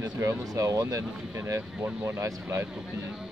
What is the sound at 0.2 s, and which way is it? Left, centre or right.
Speech, right.